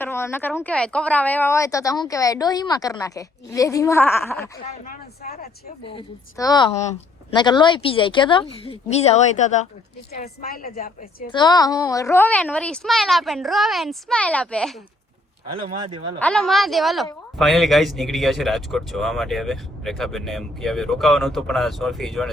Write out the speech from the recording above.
નકર હું કહેવાય, કવરાવા એવા હોય તો હું કહેવાય ડોહીમાં કરી નાખે બે દીમાં. તો હું નકર લોહી પી જાય કે તો બીજા હોય તો. સ્માઈલ જ આપે છે. તો હું રોવે ને વળી સ્માઈલ આપે ને રોવે ને સ્માઈલ આપે. હાલો મહાદેવ, હાલો. હાલો મહાદેવ, હાલો. ફાઇનલી ગાઈઝ, નીકળી ગયા છે રાજકોટ જવા માટે. હવે રેખાબેનને મૂકી હવે રોકાવાનું હતું, પણ આ સોફી જો.